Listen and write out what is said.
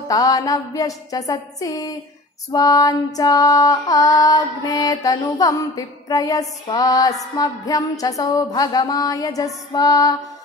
तानव्यश्च सत्सि स्वाञ्चा आग्ने तनुवं पिप्रयस्वास्मभ्यं च सौभगमायजस्व।